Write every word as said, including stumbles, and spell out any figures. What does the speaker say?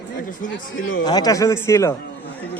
একটা সুযোগ ছিল। একটা সুযোগ ছিল।